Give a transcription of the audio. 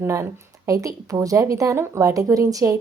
అయితే పూజా విధానం వాటి గురించి.